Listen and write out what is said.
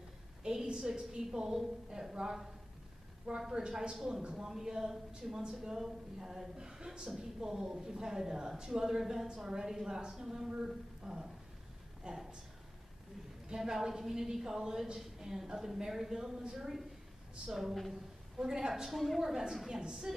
86 people at Rockbridge High School in Columbia 2 months ago. We had some people, we've had two other events already last November at Penn Valley Community College and up in Maryville, Missouri. So we're going to have two more events in Kansas City.